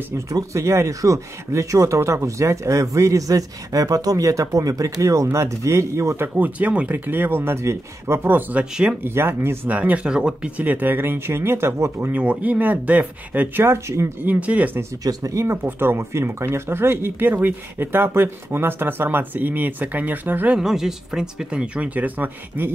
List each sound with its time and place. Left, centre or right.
0.3 s speech: right
12.1 s speech: centre; by 14.1 s right
14.2 s speech: centre
15.0 s speech: right
20.5 s speech: centre; by 22.8 s right